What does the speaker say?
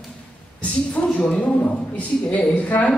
si funzionino o no. E il crime.